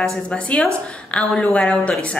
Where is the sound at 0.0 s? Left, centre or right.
Centre.